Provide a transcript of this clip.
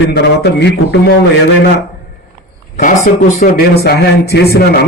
తర్వాత మీ కుటుంబంలో ఏదైనా కాస్త కూస్తో నేను సహాయం చేసిన.